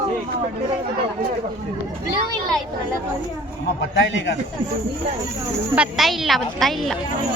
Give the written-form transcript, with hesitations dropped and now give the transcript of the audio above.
ಬರ್ತಾ ಇಲ್ಲ, ಬರ್ತಾ ಇಲ್ಲ.